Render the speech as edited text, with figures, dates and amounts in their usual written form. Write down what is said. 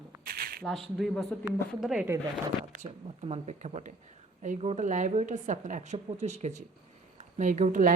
Last 2 বছর 3 বছর ধরে এটাই দেখা যাচ্ছে বর্তমান প্রেক্ষাপটে। এই গরুটার লাইভ ওয়েট আছে আপনার 125 কেজি। আপনার এই গরুটা।